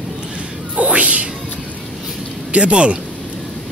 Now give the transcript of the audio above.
Hui. Gebol.